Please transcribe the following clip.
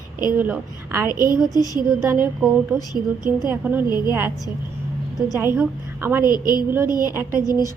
এগুলো। আর এই হচ্ছে সিঁদুরদানের কৌটো, সিঁদুর কিন্তু এখনও লেগে আছে। তো যাই হোক, আমার এইগুলো নিয়ে একটা জিনিস।